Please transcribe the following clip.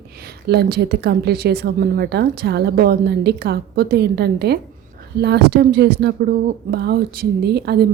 Lunch అయితే complete చేసామన్నమాట. చాలా బాగుందండి. కాకపోతే ఏంటంటే లాస్ట్ టైం చేసినప్పుడు బాగా వచ్చింది అది.